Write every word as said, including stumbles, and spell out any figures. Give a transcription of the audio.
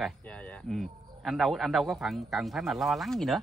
Rồi. Dạ dạ. Ừ. Anh đâu anh đâu có phần cần phải mà lo lắng gì nữa.